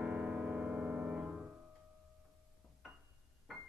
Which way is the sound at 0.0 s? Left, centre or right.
Centre.